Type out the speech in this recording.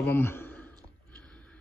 Of them.